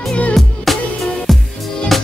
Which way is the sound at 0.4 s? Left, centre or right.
Centre.